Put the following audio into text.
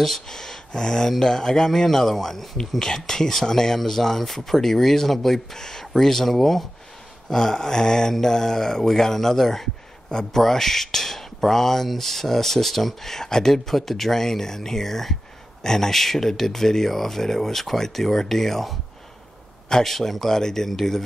And I got me another one. You can get these on Amazon for pretty reasonable. And we got another brushed bronze system. I did put the drain in here, and I should have did video of it. It was quite the ordeal. Actually, I'm glad I didn't do the